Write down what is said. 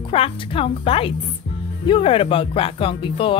Cracked Conch Bites. You heard about cracked conch before.